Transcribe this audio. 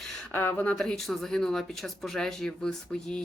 Вона трагічно загинула під час пожежі в своїй.